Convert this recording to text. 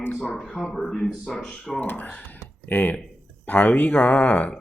Are covered in such scars. 예, 바위가.